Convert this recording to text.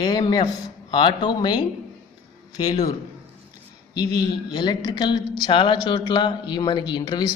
AMF auto main failure. ఇవి electrical చాలా చోట్ల ఇవి మనకి ఇంటర్వ్యూస్.